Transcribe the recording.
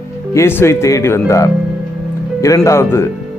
இயேசுவை தேடி வந்தார். இரண்டாவது,